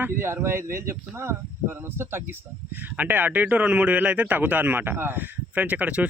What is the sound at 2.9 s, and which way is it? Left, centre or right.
Speech, right.